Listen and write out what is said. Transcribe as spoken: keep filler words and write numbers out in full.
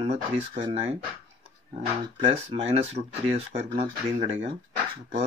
Three square nine plus minus root three square பண்ணால் த்ரீன்னு கிடைக்கும். அப்போ.